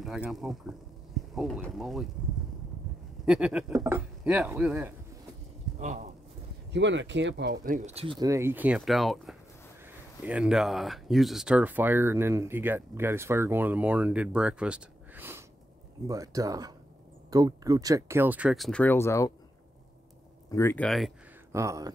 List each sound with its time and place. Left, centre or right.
0.0 s speech: centre
3.3 s speech: centre
5.8 s speech: right
6.7 s speech: right; by 19.3 s centre
20.4 s speech: centre
21.5 s speech: centre